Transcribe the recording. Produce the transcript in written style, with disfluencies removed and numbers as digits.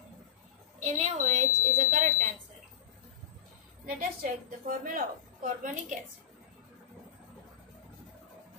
NaOH is the correct answer. Let us check the formula of carbonic acid.